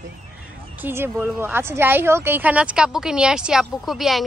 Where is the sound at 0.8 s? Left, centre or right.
Centre.